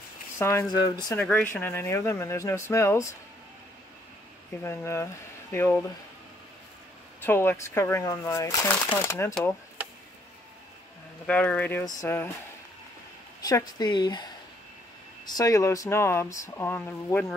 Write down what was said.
Signs of disintegration in any of them, and there's no smells. Even the old Tolex covering on my Transcontinental. And the battery radios. Checked the cellulose knobs on the wooden